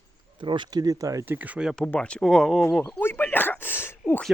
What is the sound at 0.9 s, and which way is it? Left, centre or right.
Speech, right.